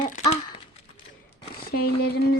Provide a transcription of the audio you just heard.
Ah, şeylerimiz.